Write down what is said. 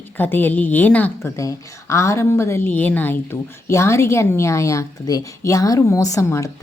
ಕಥೆಯಲ್ಲಿ ಏನಾಗ್ತದೆ, ಆರಂಭದಲ್ಲಿ ಏನಾಯಿತು, ಯಾರಿಗೆ ಅನ್ಯಾಯ ಆಗ್ತದೆ, ಯಾರು ಮೋಸ ಮಾಡ್ತಾರೆ.